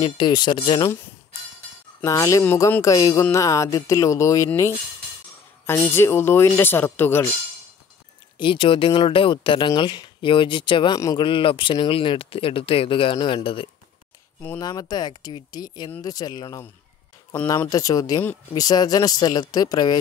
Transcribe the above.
വിസർജനം. 4. മുഖം കഴുകുന്ന ആദ്യത്തിൽ വുളൂഇന്. 5. വുളൂഇന്റെ ഷർത്തുകൾ. ഈ ചോദ്യങ്ങളുടെ ഉത്തരങ്ങൾ യോജിച്ചവ മുകളിലുള്ള ഓപ്ഷനുകളിൽ എടുത്ത് എഴുതുകയാണ് വേണ്ടത്. മൂന്നാമത്തെ ആക്ടിവിറ്റി, എന്തു ചൊല്ലണം? ഒന്നാമത്തെ ചോദ്യം, വിസർജന സ്ഥലത്ത്.